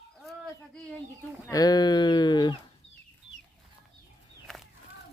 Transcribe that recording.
Sagi hên ji tu na.